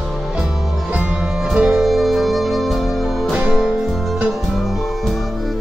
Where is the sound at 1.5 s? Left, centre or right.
Centre.